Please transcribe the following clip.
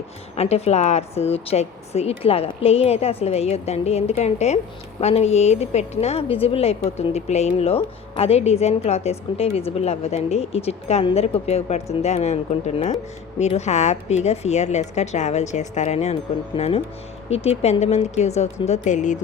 అంటే flowers, checks ఇట్లాగా. Plain అయితే అసలు వేయొద్దండి, ఎందుకంటే మనం ఏది పెట్టినా విజిబుల్ అయిపోతుంది ప్లెయిన్లో. అదే డిజైన్ క్లాత్ వేసుకుంటే విజిబుల్ అవ్వదండి. ఈ చిట్కా అందరికి ఉపయోగపడుతుంది అని అనుకుంటున్నా. మీరు హ్యాపీగా ఫియర్లెస్గా ట్రావెల్ చేస్తారని అనుకుంటున్నాను. ఈ టిప్ ఎంతమందికి యూజ్ అవుతుందో తెలీదు.